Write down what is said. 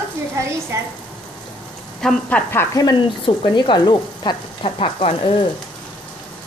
ทำผัดผักให้มันสุกกว่านี้ก่อนลูก ผัดผักก่อนเออ